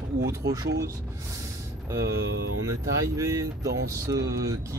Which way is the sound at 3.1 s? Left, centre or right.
Right.